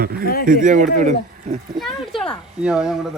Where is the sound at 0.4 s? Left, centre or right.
Right.